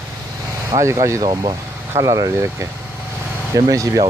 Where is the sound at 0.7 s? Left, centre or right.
Right.